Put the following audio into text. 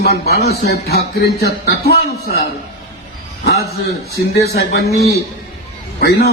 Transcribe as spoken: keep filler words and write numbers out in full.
बाळासाहेब ठाकरेंच्या तत्वानुसार आज शिंदे साहेबांनी पहिला.